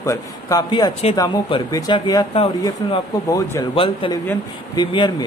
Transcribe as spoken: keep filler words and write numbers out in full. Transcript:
पर काफी अच्छे दामों पर बेचा गया था और ये फिल्म आपको बहुत जल्द world television premiere में।